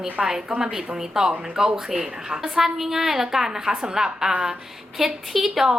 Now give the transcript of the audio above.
นี้ไปก็มาบีบตรงนี้ต่อมันก็โอเคนะคะ สั้นง่ายๆแล้วกันนะคะสำหรับCathy Doll.